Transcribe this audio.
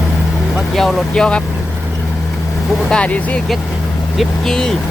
มาเกี่ยวรถเกี่ยวครับ คูโบต้า DC 70G.